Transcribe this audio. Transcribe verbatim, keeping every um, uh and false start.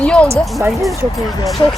İyi oldu. Bence de çok iyi oldu. Çok.